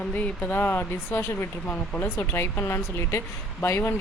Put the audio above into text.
வந்து இப்போ தான் டிஷ்வாஷர் விட்டுருப்பாங்க போல். ஸோ ட்ரை பண்ணலான்னு சொல்லிட்டு பை ஒன்.